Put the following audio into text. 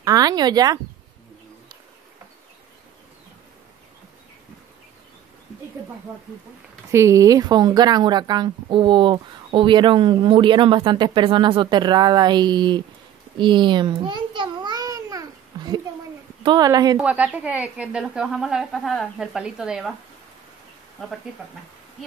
Años ya. ¿Y qué pasó aquí, pues? Sí, fue un gran huracán. Murieron bastantes personas soterradas y Gente buena. Gente buena. Toda la gente. Aguacates que de los que bajamos la vez pasada, del palito de Eva. Voy a partir para acá.